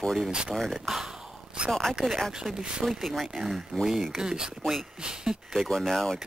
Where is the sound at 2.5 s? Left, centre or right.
Right.